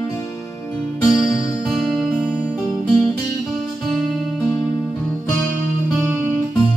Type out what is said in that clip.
(no speech)